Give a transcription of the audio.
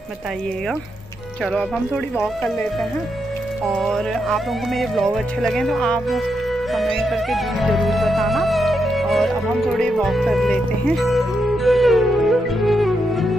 बताइएगा। चलो अब हम थोड़ी वॉक कर लेते हैं। और आप लोगों को मेरे ब्लॉग अच्छे लगे तो आप कमेंट करके ज़रूर बताना। और अब हम थोड़ी वॉक कर लेते हैं।